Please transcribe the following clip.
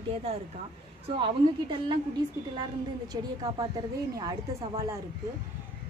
தான் இருக்கான். ஸோ அவங்க கிட்டெல்லாம் குட்டீஸ் கிட்டலாம் இருந்து இந்த செடியை காப்பாற்றுறதே இனி அடுத்த சவாலாக இருக்குது.